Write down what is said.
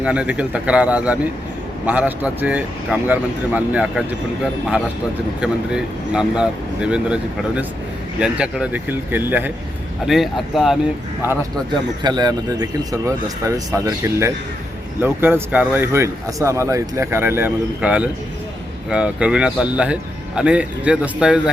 अनुषंगाने देखील तक्रार आज आम्ही महाराष्ट्राचे कामगार मंत्री माननीय आकाशजी फुंडकर, महाराष्ट्राचे मुख्यमंत्री नामदार देवेंद्रजी फडणवीस यांच्याकडे देखील केलेली आहे. आणि आता आम्ही महाराष्ट्राच्या मुख्यालयामध्ये देखील सर्व दस्तावेज सादर केलेले आहेत. लवकरच कारवाई होईल असं आम्हाला इथल्या कार्यालयामधून कळविण्यात आलेलं आहे आणि जे दस्तावेज.